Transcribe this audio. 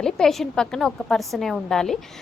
Patient పక్కన ఒక పర్సనే ఉండాలి.